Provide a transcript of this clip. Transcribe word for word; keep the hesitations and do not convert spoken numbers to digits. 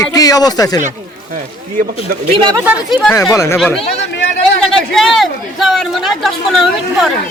কি অবস্থা ছিল? কিভাবে ধরেছি? হ্যাঁ, বলেন, হ্যাঁ, বলেন। আমি এই জায়গাতে যাওয়ার মনে হয় দশ পনেরো মিনিট পরে।